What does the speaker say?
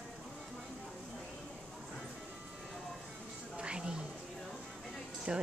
Buddy.